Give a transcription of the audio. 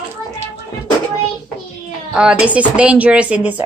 Oh, this is dangerous in this.